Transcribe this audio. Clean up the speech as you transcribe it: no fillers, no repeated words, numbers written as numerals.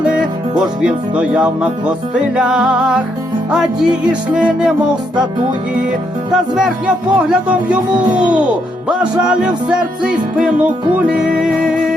Бо ж він стояв на костилях, а ті ішли, немов статуї, та зверхньо поглядом йому бажали в серце й спину кулі.